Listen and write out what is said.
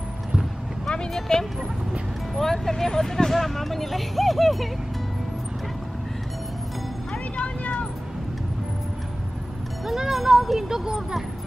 Mami nia tempu. Oan sira-nia hotu ona, agora mama nia lai. Hurry down now. No, no, no, no, don't go over there.